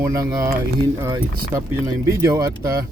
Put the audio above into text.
Munang stop yun yung video at.